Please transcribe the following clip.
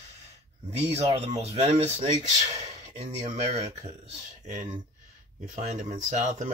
These are the most venomous snakes in the Americas, and you find them in South America.